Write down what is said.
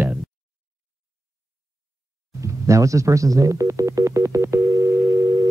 Now, what's this person's name?